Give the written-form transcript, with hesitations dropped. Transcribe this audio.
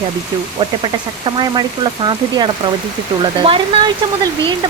പ്രഖ്യാപിച്ചു. ഒറ്റപ്പെട്ട ശക്തമായ മഴയ്ക്കുള്ള സാധ്യതയാണ് പ്രവചിച്ചിട്ടുള്ളത്. വരുന്ന ആഴ്ച മുതൽ വീണ്ടും.